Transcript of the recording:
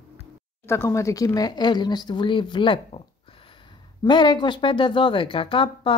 Τα κομματική με Έλληνες στη Βουλή βλέπω. Μέρα 25-12, Κ.